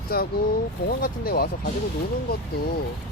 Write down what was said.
자고 공원 같은 데 와서 가지고 노는 것도.